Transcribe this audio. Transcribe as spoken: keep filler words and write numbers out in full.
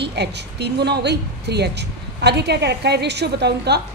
H, तीन गुना हो गई थ्री एच। आगे क्या क्या रखा है, रेशियो बताओ उनका।